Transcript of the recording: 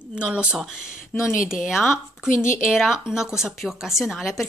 Non lo so, non ho idea, quindi era una cosa più occasionale.